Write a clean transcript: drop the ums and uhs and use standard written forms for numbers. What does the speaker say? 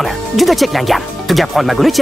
Juda cheklangan. Tugab qolmagunicha.